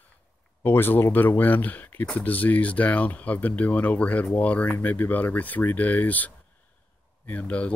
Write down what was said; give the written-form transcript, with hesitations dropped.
Always a little bit of wind, keep the disease down. I've been doing overhead watering maybe about every 3 days. And